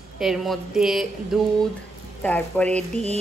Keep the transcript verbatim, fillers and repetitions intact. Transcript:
এর মধ্যে দুধ, তারপরে ডিম।